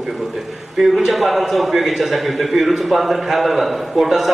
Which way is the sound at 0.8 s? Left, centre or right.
Centre.